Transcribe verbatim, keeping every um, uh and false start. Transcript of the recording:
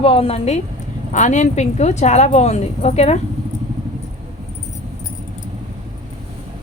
బాగుందండి. Onion pink చాలా బాగుంది. ఓకేనా?